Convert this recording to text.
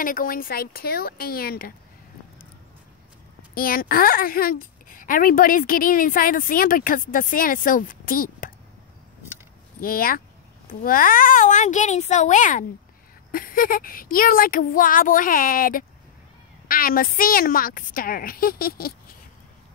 Gonna go inside too, and everybody's getting inside the sand because the sand is so deep. Yeah. Whoa, I'm getting so in. You're like a wobblehead. I'm a sand monster.